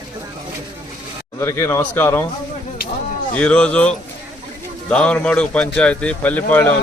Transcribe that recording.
అందరికీ నమస్కారం. ఈరోజు దామరమడుగు పంచాయతీ పల్లిపాళెం.